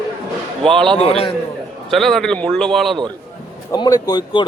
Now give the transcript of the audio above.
വാള എന്ന് പറയും. ചില നാട്ടിൽ മുള്ളുവാള എന്ന് പറയും. നമ്മൾ ഈ കോഴിക്കോട്.